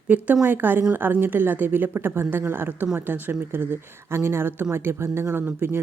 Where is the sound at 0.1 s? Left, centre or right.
Right.